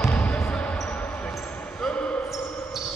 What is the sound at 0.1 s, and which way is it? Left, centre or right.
Basketball bounce, left.